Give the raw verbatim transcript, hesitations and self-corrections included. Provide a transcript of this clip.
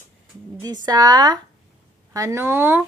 Disha, Hanu.